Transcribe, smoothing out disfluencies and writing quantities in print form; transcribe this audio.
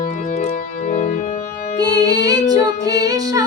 কে চোখে।